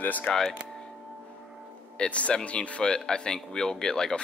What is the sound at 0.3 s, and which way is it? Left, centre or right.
Speech, centre.